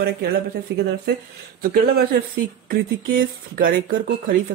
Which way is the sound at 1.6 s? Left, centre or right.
Right.